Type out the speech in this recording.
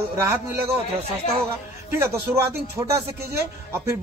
राहत मिलेगा और थोड़ा सस्ता होगा, ठीक है। तो शुरुआती छोटा से कीजिए और फिर।